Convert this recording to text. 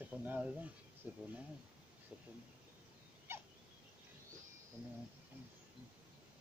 Seponal, Bang. Seponal, seponal. Seponal.